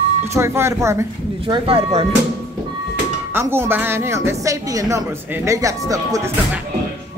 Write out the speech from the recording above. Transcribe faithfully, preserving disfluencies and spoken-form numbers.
Detroit Fire Department. Detroit Fire Department. I'm going behind him. There's safety in numbers, and they got the stuff to put this stuff out.